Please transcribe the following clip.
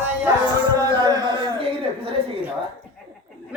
ఎందుకు ఎగిరినావు? పిసలేసి ఎగిరినావా?